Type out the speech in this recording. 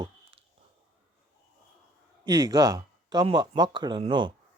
ಈಗ ತಮ್ಮ ಮಕ್ಕಳನ್ನು.